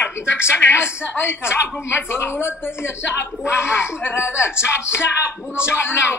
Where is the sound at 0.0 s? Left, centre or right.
Left.